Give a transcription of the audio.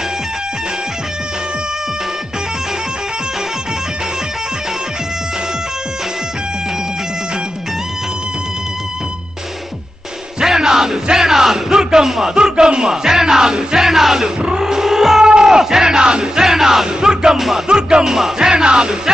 శరణాలు శరణాలు Durgamma Durgamma శరణాలు శరణాలు శరణాలు శరణాలు Durgamma Durgamma శరణాలు.